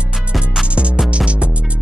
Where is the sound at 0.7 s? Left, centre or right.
Right.